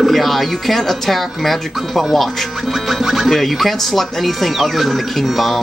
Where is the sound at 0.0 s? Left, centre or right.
Centre.